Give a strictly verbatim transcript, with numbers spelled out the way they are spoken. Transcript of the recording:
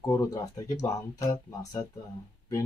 Город рафтагӣ ба ҳамта мақсад.